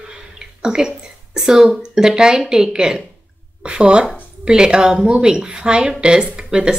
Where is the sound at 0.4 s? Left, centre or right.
Centre.